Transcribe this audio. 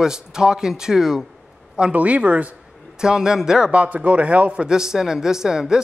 Was talking to unbelievers, telling them they're about to go to hell for this sin and this sin and this.